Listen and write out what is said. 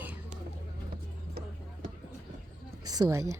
สวยอะ